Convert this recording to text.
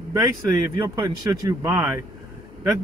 Basically, if you're putting should you buy, that